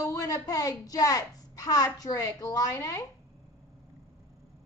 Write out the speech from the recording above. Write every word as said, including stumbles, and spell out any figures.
Winnipeg Jets, Patrik Laine.